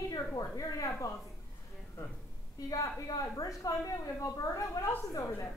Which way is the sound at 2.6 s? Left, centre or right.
Left.